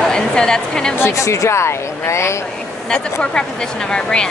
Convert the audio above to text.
And so that's kind of like keeps you dry, right? Exactly. That's a core proposition of our brand.